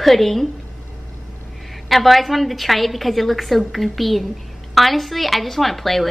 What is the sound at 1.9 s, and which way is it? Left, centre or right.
A woman's voice, centre.